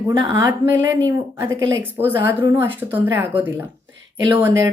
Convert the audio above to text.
ಗುಣ ಆದಮೇಲೆ ನೀವು ಅದಕ್ಕೆಲ್ಲ ಎಕ್ಸ್ಪೋಸ್ ಆದ್ರೂ ಅಷ್ಟು ತೊಂದರೆ ಆಗೋದಿಲ್ಲ. ಎಲ್ಲೋ ಒಂದೆರಡು.